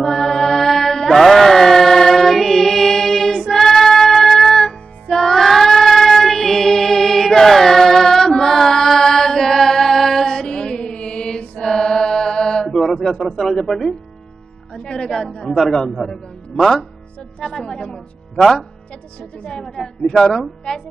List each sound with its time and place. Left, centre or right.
0.0 s mantra: centre
5.1 s child singing: centre
11.6 s chant: centre
12.6 s a man's voice: centre
14.7 s speech: left
15.0 s a man's voice: centre; by 18.4 s left
19.4 s a woman's voice: left